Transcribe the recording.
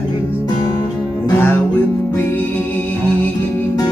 I will be.